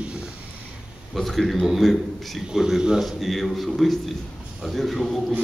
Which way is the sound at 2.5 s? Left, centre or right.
Centre.